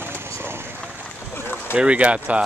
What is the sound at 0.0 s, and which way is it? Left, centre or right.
Vehicle, right.